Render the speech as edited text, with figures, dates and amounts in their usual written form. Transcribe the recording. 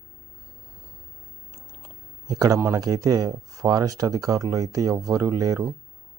ఇక్కడ మనకైతే ఫారెస్ట్ అధికారులు అయితే ఎవ్వరూ లేరు.